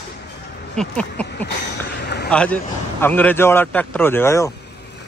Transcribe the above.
आज अंग्रेजों वाला ट्रैक्टर हो जाएगा यो।